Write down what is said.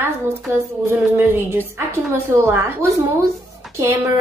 As músicas eu uso nos meus vídeos aqui no meu celular. O Smooth Camera.